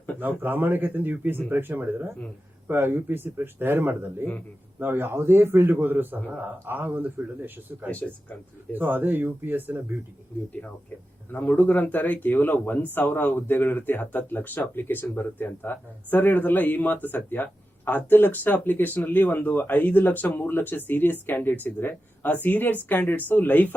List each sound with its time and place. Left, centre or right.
0.2 s speech: right
7.9 s speech: left
8.7 s speech: right
11.3 s speech: left